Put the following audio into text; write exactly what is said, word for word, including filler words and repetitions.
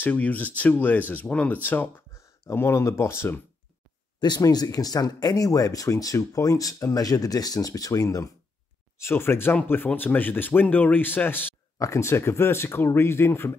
Two uses two lasers, one on the top and one on the bottom. This means that you can stand anywhere between two points and measure the distance between them. So for example, if I want to measure this window recess, I can take a vertical reading from